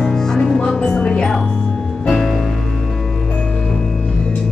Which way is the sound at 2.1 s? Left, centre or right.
Centre.